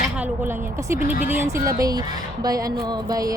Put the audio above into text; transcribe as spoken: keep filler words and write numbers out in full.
Halo ko lang yan. Kasi binibili yan sila by, by ano, by.